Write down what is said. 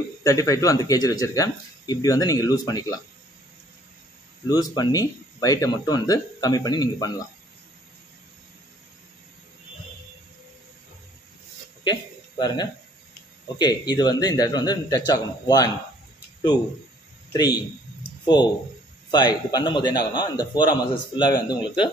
35 to அந்த கேஜியில் வச்சுருக்கேன். இப்படி வந்து நீங்கள் லூஸ் பண்ணிக்கலாம். லூஸ் பண்ணி வெயிட்டை மட்டும் வந்து கம்மி பண்ணி நீங்கள் பண்ணலாம். ஓகே பாருங்கள். ஓகே, இது வந்து இந்த இடத்துல வந்து டச் ஆகணும். 1 2 3 4 5. இது பண்ணும்போது என்ன ஆகும்னா இந்த ஃபோர் மசில்ஸ் ஃபுல்லாகவே வந்து உங்களுக்கு.